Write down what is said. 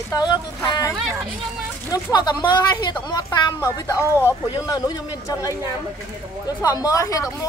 ទៅគឺថាខ្ញុំធ្លាប់តែមើលហើយហៀទឹកមាត់តាមវីដេអូព្រោះយើងនៅនោះយើងមានអញ្ចឹងអីញ៉ាំខ្ញុំធ្លាប់មើលហៀទឹកមាត់។